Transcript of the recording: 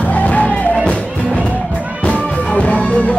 I walk.